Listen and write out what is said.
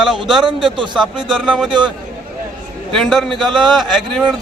मला उदाहरण देतो, सापळी धरणामध्ये टेंडर निघालं, ॲग्रीमेंट.